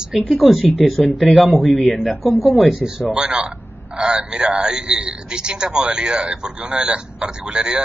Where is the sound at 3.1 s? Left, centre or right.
Right.